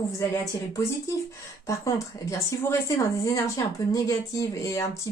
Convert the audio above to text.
Vous allez attirer le positif. Par contre, eh bien, si vous restez dans des énergies un peu négatives et un petit